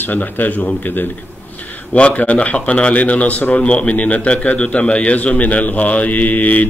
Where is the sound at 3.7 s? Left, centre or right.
Left.